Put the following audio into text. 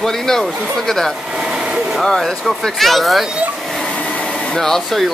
Bloody nose. Let's look at that. All right, let's go fix that, all right? No, I'll show you.